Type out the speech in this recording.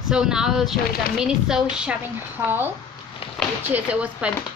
So now I will show you the Miniso shopping haul, which is it was by